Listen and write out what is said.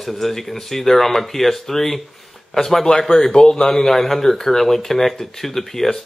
As you can see there on my PS3, that's my BlackBerry Bold 9900 currently connected to the PS3.